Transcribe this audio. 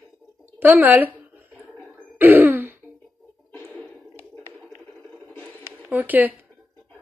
Pas mal. Ok.